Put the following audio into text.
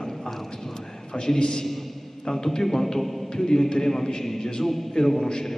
Ah, questo è facilissimo, tanto più quanto più diventeremo amici di Gesù e lo conosceremo.